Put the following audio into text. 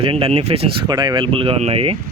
Present అన్ని facilities కూడా అవైలబుల్గా ఉన్నాయి.